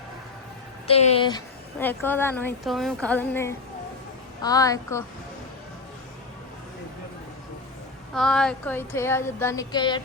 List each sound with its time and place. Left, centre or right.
0.9 s a woman's voice: centre
8.1 s speech: centre